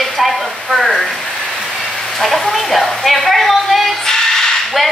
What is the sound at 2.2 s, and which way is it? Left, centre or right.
Speech, centre.